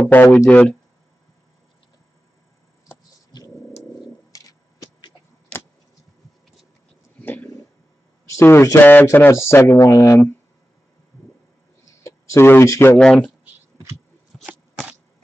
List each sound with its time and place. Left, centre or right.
0.0 s speech: left
3.3 s a sound: left
7.2 s a sound: left
8.3 s a man's voice: left
12.0 s speech: left
12.9 s speech: centre